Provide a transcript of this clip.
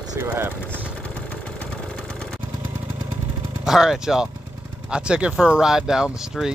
See what happens. All right, y'all. I took it for a ride down the street.